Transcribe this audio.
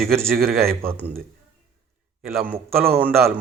జిగురు జిగురుగా అయిపోతుంది. ఇలా ముక్కలు ఉండాలి.